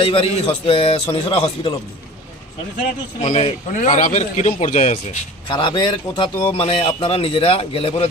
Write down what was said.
বাড়ি শনিছড়া হসপিটাল অবধি। মানে খারাপের কিরম পর্যায়ে আছে? খারাপের কথা তো মানে আপনারা নিজেরা গেলে পরে।